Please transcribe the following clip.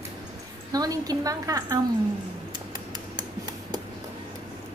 น้องลิงกินบ้างค่ะอืม